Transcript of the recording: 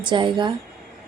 জায়গা।